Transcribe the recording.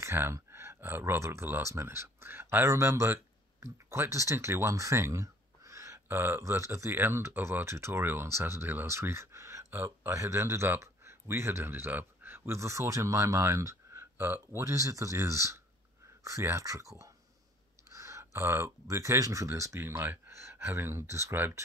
Can rather at the last minute. I remember quite distinctly one thing, that at the end of our tutorial on Saturday last week, we had ended up with the thought in my mind, what is it that is theatrical? The occasion for this being my having described